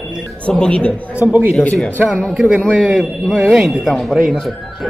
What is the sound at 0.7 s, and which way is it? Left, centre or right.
Speech, centre.